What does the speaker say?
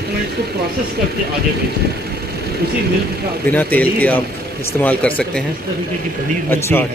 इसको प्रोसेस करके आगे भेजते हैं। उसी मिल्क का बिना तेल के आप इस्तेमाल कर सकते हैं। अच्छा।